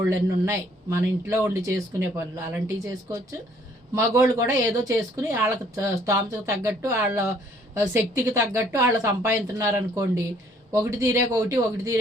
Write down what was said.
అన్నీ ఉన్నాయి మన ఇంట్లో ఉండి చేసుకునే పనులు, అలాంటివి చేసుకోవచ్చు. మగోళ్ళు కూడా ఏదో చేసుకుని వాళ్ళకి స్తోమతకు తగ్గట్టు, వాళ్ళ శక్తికి తగ్గట్టు వాళ్ళు సంపాదిస్తున్నారు అనుకోండి. ఒకటి తీరాక ఒకటి, ఒకటి.